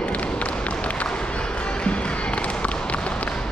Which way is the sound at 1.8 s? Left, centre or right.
Left.